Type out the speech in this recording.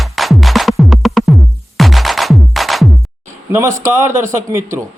નમસ્કાર દર્શક મિત્રો.